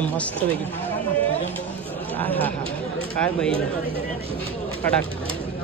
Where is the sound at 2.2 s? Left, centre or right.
Centre.